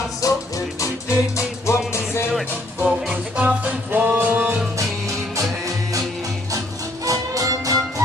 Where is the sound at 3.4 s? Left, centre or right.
Centre.